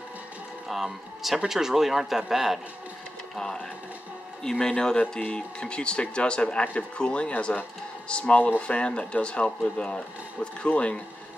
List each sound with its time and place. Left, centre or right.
0.7 s speech: centre
3.3 s a man's voice: centre
8.4 s speech: left
8.6 s speech: left